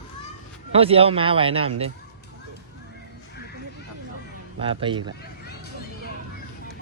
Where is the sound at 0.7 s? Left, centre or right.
Centre.